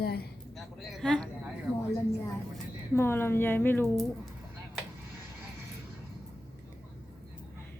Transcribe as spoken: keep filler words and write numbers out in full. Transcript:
ฮะ มอลำไย มอลำไยไม่รู้